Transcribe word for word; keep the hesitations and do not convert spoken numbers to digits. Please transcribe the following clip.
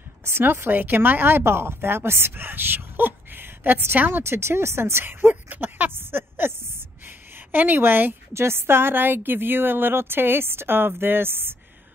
Snowflake in my eyeball. That was special. That's talented too, since I wear glasses. Anyway, just thought I'd give you a little taste of this.